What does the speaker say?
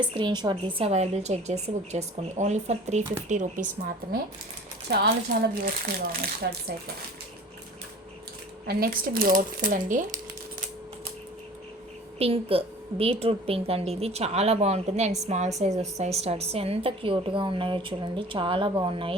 Screen shot తీసి available check చేసి book చేసుకోండి. Only for 350 rupees మాత్రమే. చాలా చాలా బ్యూటిఫుల్గా ఉన్నాయి స్టడ్స్ అయితే. And next beautiful అండి, pink, beetroot pink అండి. ఇది చాలా బాగుంటుంది. And small size వస్తాయి స్టడ్స్. ఎంత క్యూట్గా ఉన్నాయో చూడండి, చాలా బాగున్నాయి.